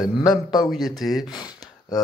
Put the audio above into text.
Même pas où il était.